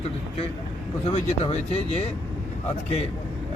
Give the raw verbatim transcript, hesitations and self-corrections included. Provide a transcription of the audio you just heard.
হচ্ছে প্রথমে যেটা হয়েছে যে আজকে।